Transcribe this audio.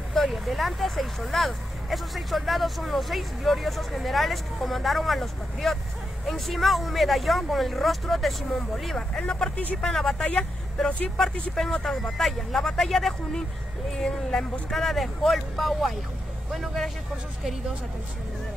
Victoria. Delante seis soldados. Esos seis soldados son los seis gloriosos generales que comandaron a los patriotas. Encima un medallón con el rostro de Simón Bolívar. Él no participa en la batalla, pero sí participa en otras batallas. La batalla de Junín y en la emboscada de Jolpahuayco. Bueno, gracias por sus queridos atenciones.